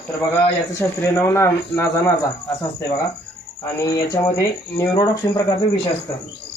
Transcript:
तर बघा, याचं शास्त्रीय नाव नाजा नाजा असं असतंय बघा. आणि याच्यामध्ये न्यूरोटॉक्सिन प्रकारचं विष असतं.